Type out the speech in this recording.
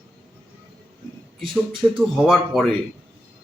কৃষক সেতু হওয়ার পরে।